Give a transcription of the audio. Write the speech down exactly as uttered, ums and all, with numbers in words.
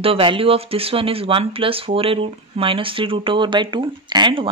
The value of this one is one plus four a root minus three root over by two and.